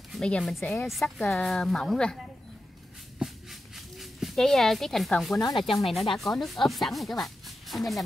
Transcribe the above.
Bây giờ mình sẽ xắt mỏng ra. Cái thành phần của nó là trong này nó đã có nước ốp sẵn rồi các bạn. Cho nên là.